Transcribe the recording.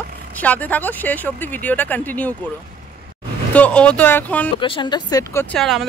সাথে থাকো, শেষ অবধি ভিডিওটা কন্টিনিউ করো। তো ও তো এখন লোকেশনটা সেট করছে, আর আমাদের।